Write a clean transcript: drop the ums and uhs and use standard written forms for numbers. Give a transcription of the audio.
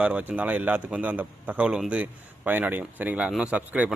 வச்சிருந்தாலும் எல்லாத்துக்கும் வந்து அந்த தகவல் வந்து பயனடையும். சரிங்களா? இன்னும் சப்ஸ்கிரைப்.